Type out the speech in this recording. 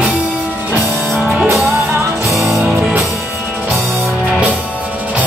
What I'm dreaming.